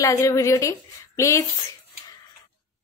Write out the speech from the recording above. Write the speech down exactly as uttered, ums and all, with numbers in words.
ଆଜିର ଭିଡ଼ିଓଟି। ପ୍ଲିଜ୍।